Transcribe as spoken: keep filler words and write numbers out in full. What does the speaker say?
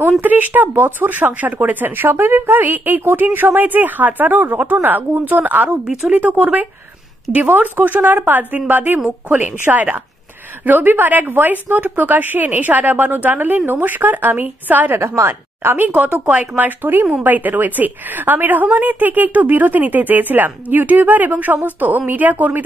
উনত্রিশটা বছর সংসার করেছেন। স্বাভাবিকভাবেই এই কঠিন সময়ে যে হাজারো রটনা গুঞ্জন আরো বিচলিত করবে। ডিভোর্স ঘোষণার পাঁচ দিন বাদে মুখ খোলেন সায়রা। রবিবার এক ভয়েস নোট প্রকাশ্যে এনে সায়রা বানু জানালেন, নমস্কার, আমি সায়রা রহমান। আমি গত কয়েক মাস ধরেই মুম্বাইতে রয়েছি। আমি রহমানের থেকে একটু বিরতি নিতে চেয়েছিলাম। ইউটিউবার এবং সমস্ত মিডিয়া কর্মী।